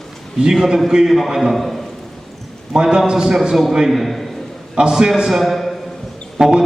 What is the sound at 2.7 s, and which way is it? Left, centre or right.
Speech, centre.